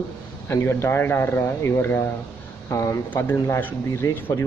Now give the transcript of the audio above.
and your dad or your father-in-law should be rich for you.